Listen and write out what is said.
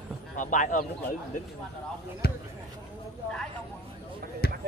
Mà bài ôm nước lử mình đứng.